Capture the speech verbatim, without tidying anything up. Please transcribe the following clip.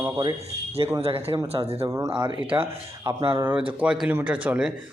করে, যে কোনো জায়গা থেকে আপনার চার্জ দিতে পারবেন। আর এটা আপনার যে কয় কিলোমিটার চলে।